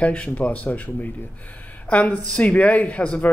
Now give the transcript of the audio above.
Via social media. And the CBA has a very